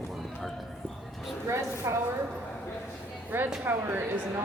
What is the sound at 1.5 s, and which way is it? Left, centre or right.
Speech, right.